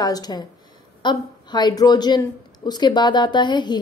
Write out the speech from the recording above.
हैं। अब हाइड्रोजन, उसके बाद आता है।